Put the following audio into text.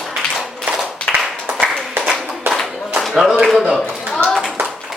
കാണാൻ വരുന്നുണ്ടോ?